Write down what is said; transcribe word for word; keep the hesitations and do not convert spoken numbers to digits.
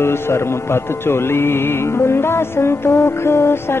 سرم پت جھولی۔ مندا سنتوکھ۔